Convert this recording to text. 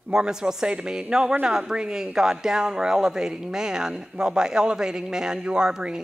Mormons will say to me, no, we're not bringing God down, we're elevating man. Well, by elevating man, you are bringing